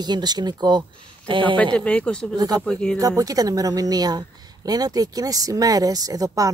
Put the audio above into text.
Γίνει το σκηνικό. 15 με 20 νομίζω, κάπου εκεί. Κάπου εκεί ήταν η ημερομηνία. Λένε ότι εκείνες τις ημέρες εδώ πάνω.